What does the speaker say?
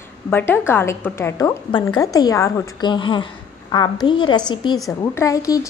Butter garlic potato बनकर तैयार हो चुके हैं। आप भी ये रेसिपी ज़रूर ट्राई कीजिए।